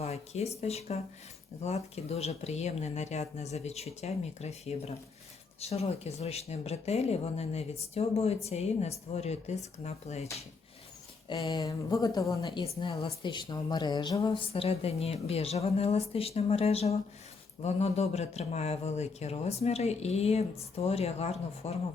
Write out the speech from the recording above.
Кісточка, гладкий, дуже приємний, нарядний за відчуття мікрофібра. Широкі зручні бретелі, вони не відстьобуються і не створюють тиск на плечі. Виготовлено із нееластичного мережива, всередині біжеве нееластичне мереживо. Воно добре тримає великі розміри і створює гарну форму.